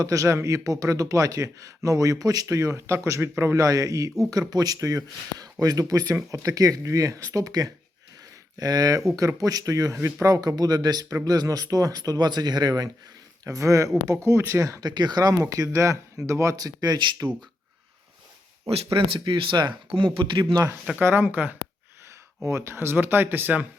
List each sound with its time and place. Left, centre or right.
0.0 s a man's voice: right
3.6 s a man's voice: right
10.2 s speech: right
13.4 s a man's voice: right
14.3 s speech: right
14.6 s a man's voice: right
14.8 s a man's voice: right
19.2 s speech: right
20.4 s speech: right
21.0 s speech: right
22.4 s speech: right